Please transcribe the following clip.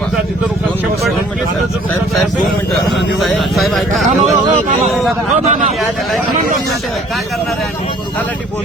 तिथं नुकसान 100% तिथं नुकसान साहेब, 2 मिनिटं. साहेब, साहेब, ऐका. काय करणार आहे आम्ही? तलाठी फोन.